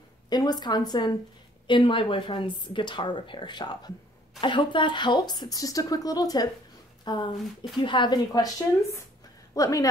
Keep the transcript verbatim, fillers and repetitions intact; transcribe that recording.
in Wisconsin in my boyfriend's guitar repair shop. I hope that helps. It's just a quick little tip. Um, if you have any questions, let me know.